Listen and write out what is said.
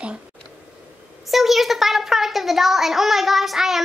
So here's the final product of the doll, and oh my gosh, I am